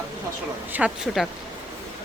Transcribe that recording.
700 টাকা।